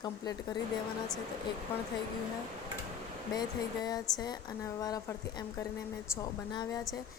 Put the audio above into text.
Complete કરી દેવાના છે. તો એક પણ થઈ ગયું છે, બે થઈ ગયા છે અને વારાફરતી એમ કરીને મેં 6 બનાવ્યા છે.